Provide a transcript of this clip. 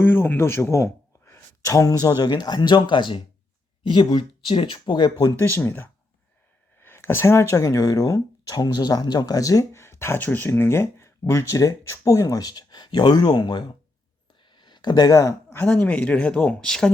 여유로움도 주고 정서적인 안정까지. 이게 물질의 축복의 본뜻입니다. 그러니까 생활적인 여유로움, 정서적 안정까지 다 줄 수 있는 게 물질의 축복인 것이죠. 여유로운 거예요. 그러니까 내가 하나님의 일을 해도 시간이